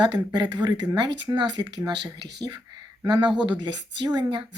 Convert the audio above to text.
Здатен перетворити навіть наслідки наших гріхів на нагоду для зцілення.